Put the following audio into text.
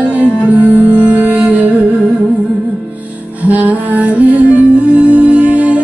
Hallelujah. Hallelujah.